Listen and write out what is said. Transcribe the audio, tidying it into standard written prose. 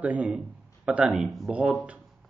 कहें, पता नहीं, बहुत।